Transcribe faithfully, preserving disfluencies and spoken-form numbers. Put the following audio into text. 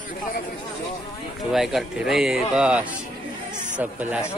Dua ekor dere, bos. Sebelas.